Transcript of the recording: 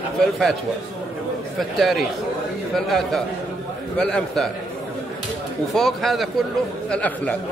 في الفتوى، في التاريخ، في الآثار، في الأمثال، وفوق هذا كله الأخلاق.